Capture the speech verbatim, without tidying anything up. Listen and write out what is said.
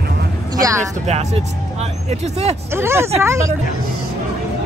Yeah. I mean, it's the best. It's uh, it just is. It is, right?